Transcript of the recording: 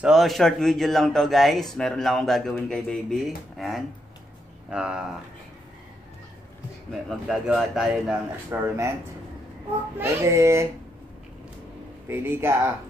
So, short video lang to guys. Meron lang akong gagawin kay baby. Ayan. Maggagawa tayo ng experiment. Baby! Pili ka ah.